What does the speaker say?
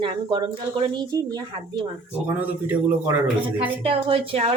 না, আমি গরম জল করে নিয়েছি, নিয়ে হাত দিয়ে মাখছি। ওখানেও তো পিঠেগুলো করা রয়েছে দেখছি। খানিকটা হয়েছে আবার।